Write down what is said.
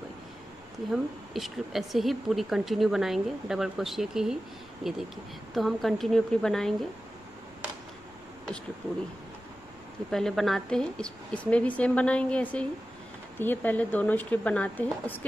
तो हम स्ट्रिप ऐसे ही पूरी कंटिन्यू बनाएंगे डबल क्रोशिया की ही। ये देखिए, तो हम कंटिन्यू अपनी बनाएंगे स्ट्रिप पूरी। ये पहले बनाते हैं, इसमें भी सेम बनाएंगे ऐसे ही। तो ये पहले दोनों स्ट्रिप बनाते हैं, उसके।